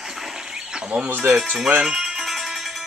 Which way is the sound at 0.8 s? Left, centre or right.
Right.